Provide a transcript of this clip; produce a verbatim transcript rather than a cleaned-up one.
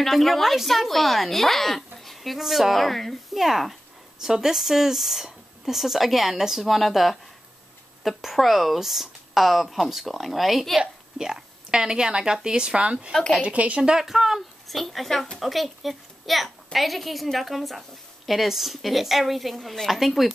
Then your life's not fun, yeah. Right? You're gonna be so, able to learn. Yeah. So this is, this is, again, this is one of the, the pros of homeschooling, right? Yeah. Yeah. And again, I got these from okay. education dot com. See, I saw. Okay. Yeah. Yeah. education dot com is awesome. It is. It is. Everything from there. I think we've